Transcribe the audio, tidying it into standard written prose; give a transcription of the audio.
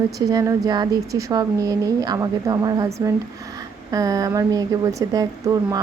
হচ্ছে যেন যা দেখছি সব নিয়ে নেই। আমাকে তো আমার হাজব্যান্ড আমার মেয়েকে বলছে, দেখ তোর মা।